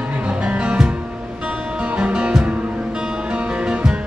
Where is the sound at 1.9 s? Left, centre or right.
Right.